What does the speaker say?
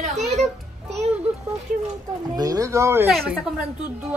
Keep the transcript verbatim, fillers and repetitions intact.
Tem do, tem o do Pokémon também. Bem legal esse. Tem, mas tá comprando tudo.